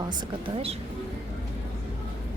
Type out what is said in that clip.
Класика теж.